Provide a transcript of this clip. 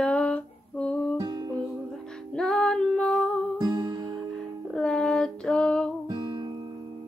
Non mo la do.